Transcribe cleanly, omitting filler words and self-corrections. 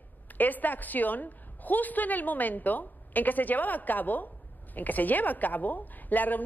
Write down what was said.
Esta acción justo en el momento en que se llevaba a cabo, en que se lleva a cabo la reunión.